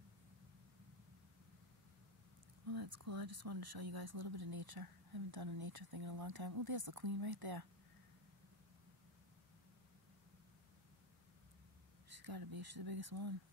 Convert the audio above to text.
Well, that's cool. I just wanted to show you guys a little bit of nature. I haven't done a nature thing in a long time. Oh, there's the queen right there. She's got to be. She's the biggest one.